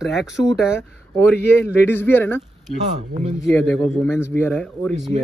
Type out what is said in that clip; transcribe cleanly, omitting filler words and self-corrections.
Track suit है और ये लेडीज वियर है ना? हाँ, ये देखो वुमेन्स वियर है। और ये।